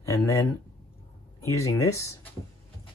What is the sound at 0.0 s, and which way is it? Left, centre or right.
Speech, centre.